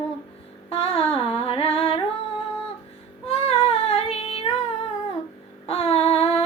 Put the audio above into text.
ஆராரோ ஆரிரோ.